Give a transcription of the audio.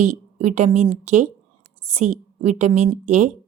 B vitamin K, C vitamin A.